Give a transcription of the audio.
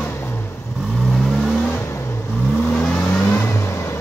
(no speech)